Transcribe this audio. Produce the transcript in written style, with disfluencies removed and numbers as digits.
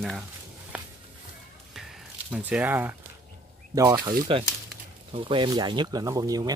Mình sẽ đo thử coi của em dài nhất là nó bao nhiêu mét.